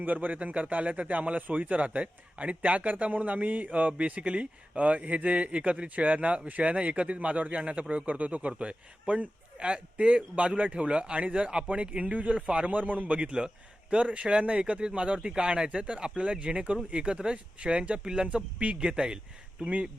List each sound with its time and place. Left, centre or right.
0.0 s speech: right
0.3 s a man's voice: right
4.2 s a man's voice: right
12.7 s speech: right
13.4 s a man's voice: right
13.9 s speech: right